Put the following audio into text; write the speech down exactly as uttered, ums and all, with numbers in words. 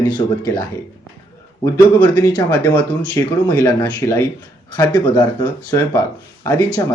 सोबत केला आहे. उद्योगवर्धिनीच्या माध्यमातून शेकडो महिलांना शिलाई, खाद्यपदार्थ, स्वयंपाक आदींच्या.